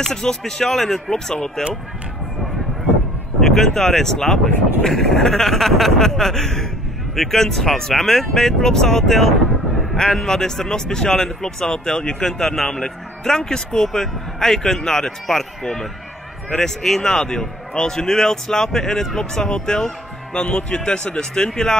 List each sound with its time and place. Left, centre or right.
0.0 s speech: centre
3.3 s speech: centre